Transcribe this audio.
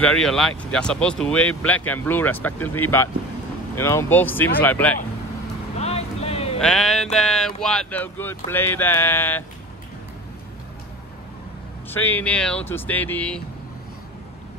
Very alike. They are supposed to wear black and blue respectively, but you know, both seems like black. And then what a good play there. 3-0 to Steady.